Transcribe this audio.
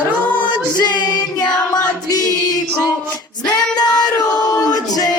Народження, Матвійку, з днем народження.